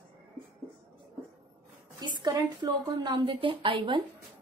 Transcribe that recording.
इस current flow को हम नाम देते हैं I1।